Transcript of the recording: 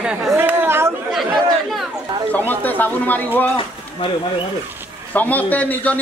ସମସ୍ତେ ସାବୁନ ମାରି ହୁଅ। ସମସ୍ତେ ନିଜ।